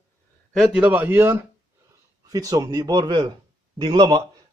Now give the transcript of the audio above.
He ti lamah hian feet 20 bawr vel ding lamah.